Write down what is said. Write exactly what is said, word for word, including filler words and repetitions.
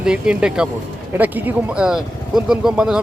Intact কাপড়। এটা কি কি কোম- আহ, কোন কোন কোম্পানির হবে?